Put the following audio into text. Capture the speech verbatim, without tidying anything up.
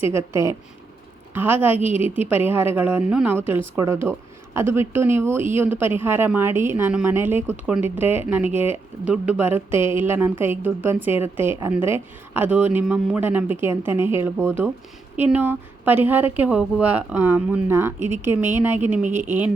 ಸಿಗುತ್ತೆ. ಹಾಗಾಗಿ ಈ ರೀತಿ ಪರಿಹಾರಗಳನ್ನು ನಾವು ತಿಳಿಸ್ಕೊಡೋದು. ಅದು ಬಿಟ್ಟು ನೀವು ಈ ಒಂದು ಪರಿಹಾರ ಮಾಡಿ ನಾನು ಮನೆಯಲ್ಲೇ ಕೂತ್ಕೊಂಡಿದ್ರೆ ನನಗೆ ದುಡ್ಡು ಬರುತ್ತೆ, ಇಲ್ಲ ನನ್ನ ಕೈಗೆ ದುಡ್ಡು ಬಂದು ಸೇರುತ್ತೆ ಅಂದರೆ ಅದು ನಿಮ್ಮ ಮೂಢನಂಬಿಕೆ ಅಂತಲೇ ಹೇಳ್ಬೋದು. ಇನ್ನು ಪರಿಹಾರಕ್ಕೆ ಹೋಗುವ ಮುನ್ನ ಇದಕ್ಕೆ ಮೇಯ್ನಾಗಿ ನಿಮಗೆ ಏನು